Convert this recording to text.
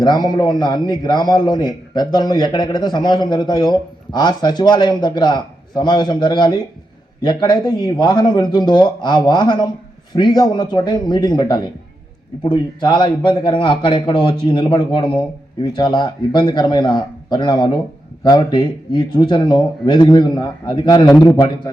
గ్రామంలో ఉన్న అన్ని గ్రామాల్లోని పెద్దలను ఎక్కడెక్కడైతే సమావేశం జరుగుతాయో ఆ సచివాలయం దగ్గర సమావేశం జరగాలి. ఎక్కడైతే ఈ వాహనం వెళ్తుందో ఆ వాహనం ఫ్రీగా ఉన్న చోటే మీటింగ్ పెట్టాలి. ఇప్పుడు చాలా ఇబ్బందికరంగా అక్కడెక్కడో వచ్చి నిలబడుకోవడము ఇవి చాలా ఇబ్బందికరమైన పరిణామాలు. కాబట్టి ఈ సూచనను వేదిక మీద ఉన్న అధికారులందరూ పాటించాలి.